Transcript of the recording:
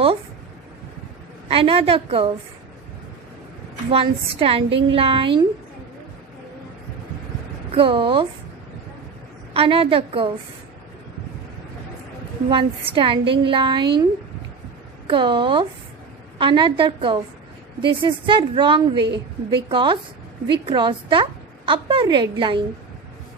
Another curve, one standing line, curve, another curve, one standing line, curve, another curve. This is the wrong way because we cross the upper red line.